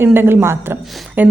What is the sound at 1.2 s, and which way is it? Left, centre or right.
Speech, right.